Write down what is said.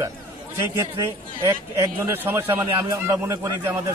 সেই ক্ষেত্রে একজনের সমস্যা মানে আমরা মনে করি যে আমাদের।